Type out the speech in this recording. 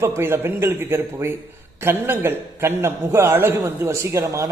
கர்ப்பப்பை தான் பெண்களுக்கு கருப்பை, கன்னங்கள், கன்னம், முக அழகு வந்து வசீகரமான.